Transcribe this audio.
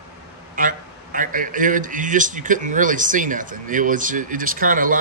You couldn't really see nothing. It just kind of